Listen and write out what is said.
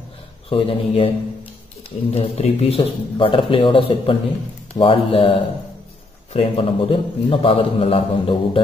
So இதை நீங்கள் இந்த 3 பீசஸ் பட்டர்ஃப்ளையோட செட் பண்ணி வாலில் ஃப்ரேம் பண்ணும்போது இன்னும் பார்க்கறதுக்கு நல்லாயிருக்கும். இந்த உடன்.